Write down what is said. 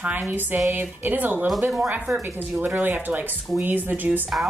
Time you save. It is a little bit more effort because you literally have to like squeeze the juice out.